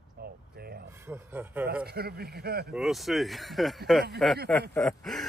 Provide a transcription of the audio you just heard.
Oh, damn. That's gonna be good. We'll see.